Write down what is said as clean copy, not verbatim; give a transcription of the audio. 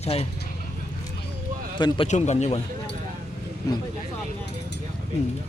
ใช่ เพิ่นประชุมกันอยู่บ่ อืม